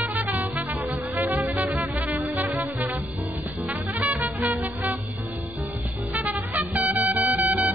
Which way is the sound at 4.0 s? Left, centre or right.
Right.